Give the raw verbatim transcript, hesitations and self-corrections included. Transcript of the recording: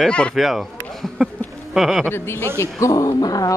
Es porfiado. Pero dile que coma.